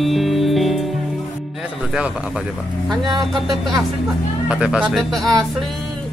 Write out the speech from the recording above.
Ini seperti apa Pak? Apa aja Pak? Hanya KTP asli Pak. KTP asli. KTP asli.